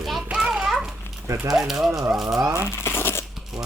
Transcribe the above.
แกะได้แล้ว กัดได้แล้วเหรอ